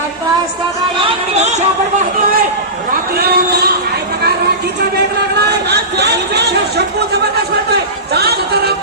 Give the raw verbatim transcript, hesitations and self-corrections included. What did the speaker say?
दादा या ठिकाणी आपण पाहतोय राखी, काय बघा, राखीचा वेग लागलाय. त्याहीपेक्षा शंभू जबरदस्त वाटतोय. जसा जसा.